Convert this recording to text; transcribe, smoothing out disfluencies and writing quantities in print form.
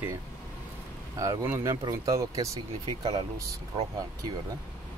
Algunos me han preguntado qué significa la luz roja aquí, ¿verdad?